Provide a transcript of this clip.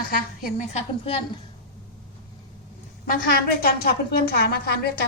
นะคะ เห็นไหมคะเพื่อนๆ มาทานด้วยกันค่ะเพื่อนๆค่ะมาทานด้วยกัน